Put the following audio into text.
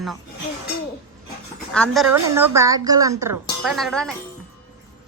అందరూ నిన్ను bad girl అంటారు. పైన అక్కడ.